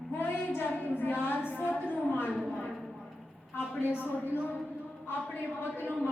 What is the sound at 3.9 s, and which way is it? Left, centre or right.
Speech, left.